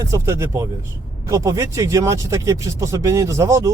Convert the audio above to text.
Co wtedy powiesz? Tylko powiedzcie, gdzie macie takie przysposobienie do zawodu.